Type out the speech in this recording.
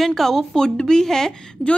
का वो फूड भी है जो।